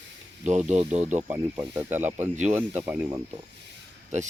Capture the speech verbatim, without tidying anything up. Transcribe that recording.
धो धो धो धो पाणी पडतं, त्याला आपण जिवंत पाणी म्हणतो. तशी.